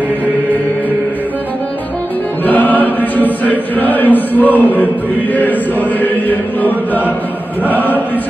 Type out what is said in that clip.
Vratit ću se kraju svome prije zore jednog dana. Vratit ću.